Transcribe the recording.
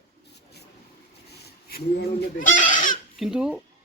কিন্তু।